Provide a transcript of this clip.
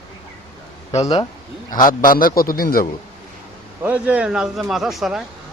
দাদা, হাত বাঁধা কতদিন যাব? ওই যে নাচতে মাথার সারায়।